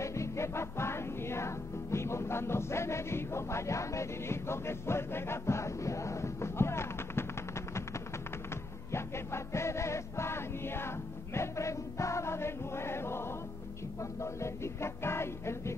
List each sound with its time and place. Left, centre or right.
0.0 s music: left
8.9 s music: left